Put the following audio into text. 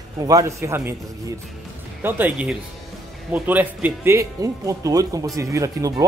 Com várias ferramentas, guerreiros. Então tá aí, guerreiros. Motor FPT 1.8, como vocês viram aqui no bloco.